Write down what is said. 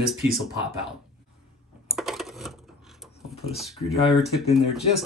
This piece will pop out. I'll put a screwdriver tip in there just